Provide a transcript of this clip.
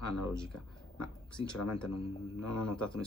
analogica, ma sinceramente non ho notato.